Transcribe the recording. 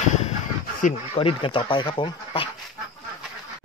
สิ้นก็ดิ้นกันต่อไปครับผมไป